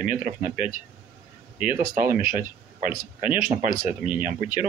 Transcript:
Метров на 5. И это стало мешать пальцам. Конечно, пальцы это мне не ампутировало.